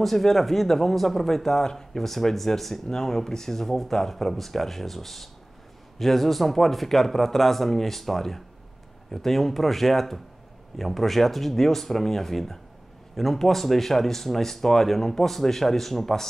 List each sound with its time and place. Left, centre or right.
0.0 s speech: centre